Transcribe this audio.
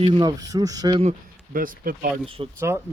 І на всю шину без питань, що ця.